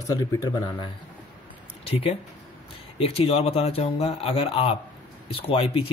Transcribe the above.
Repeater बनाना है, ठीक है। एक चीज़ और बताना चाहूँगा, अगर आप इसको आईपी।